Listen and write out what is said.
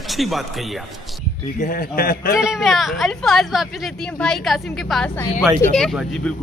अच्छी बात कही आप। ठीक है। चलिए मैं अल्फाज वापस लेती हूँ, भाई कासिम के पास आए हैं, ठीक है? जी बिल्कुल।